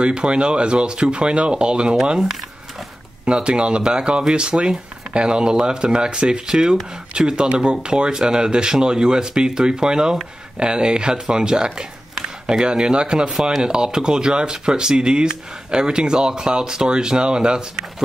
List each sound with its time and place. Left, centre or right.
0.0 s speech: right
3.3 s speech: right